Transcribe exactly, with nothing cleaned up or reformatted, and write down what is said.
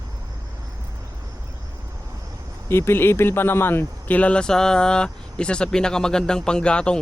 Ipil-ipil pa naman, kilala sa isa sa pinakamagandang panggatong.